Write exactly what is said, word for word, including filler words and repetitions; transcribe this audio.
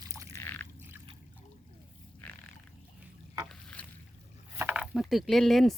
มาตึกเล่นๆ